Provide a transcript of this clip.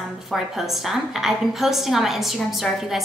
before I post them. I've been posting on my Instagram story if you guys